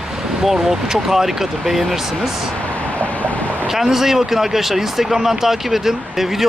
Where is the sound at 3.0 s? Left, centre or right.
Left.